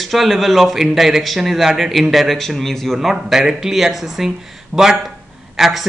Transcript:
Extra level of indirection is added. Indirection means you are not directly accessing, but